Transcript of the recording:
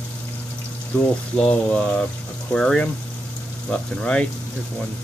Dual flow aquarium, left and right. There's one